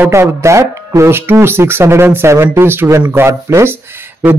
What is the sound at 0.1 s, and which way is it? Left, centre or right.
Speech, right.